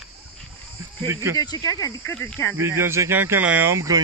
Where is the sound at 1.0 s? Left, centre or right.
Centre.